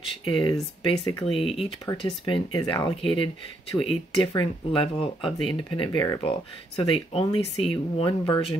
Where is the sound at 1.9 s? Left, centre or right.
Left.